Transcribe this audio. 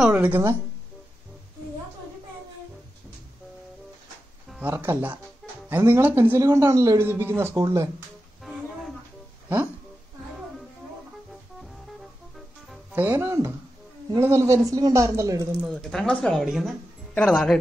അവിടെ എടുക്കുന്നത്? വർക്കല്ല, അത് നിങ്ങളെ പെൻസിൽ കൊണ്ടാണല്ലോ എഴുതിപ്പിക്കുന്ന സ്കൂളില്. പേന ഉണ്ടോ? നിങ്ങൾ നല്ല പെൻസിൽ കൊണ്ടായിരുന്നല്ലോ എഴുതുന്നത്. എത്രാം ക്ലാസ്സിലാണോ പഠിക്കുന്നത്? എന്നാ താഴെ.